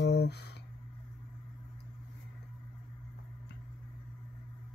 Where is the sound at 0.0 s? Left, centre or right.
Left.